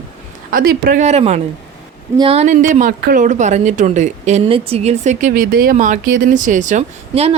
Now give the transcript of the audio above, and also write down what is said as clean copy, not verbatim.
അതിപ്രകാരമാണ്: ഞാൻ എന്റെ മക്കളോട് പറഞ്ഞിട്ടുണ്ട്, എന്നെ ചികിത്സയ്ക്ക് വിധേയമാക്കിയതിന് ശേഷം ഞാൻ